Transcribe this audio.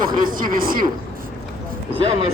Хресті висів, взяв на